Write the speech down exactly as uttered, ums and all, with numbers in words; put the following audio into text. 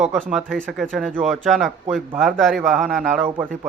અકસ્માત થઈ શકે છે અને જો અચાનક કોઈ ભારદારી વાહન આ નાળા ઉપરથી.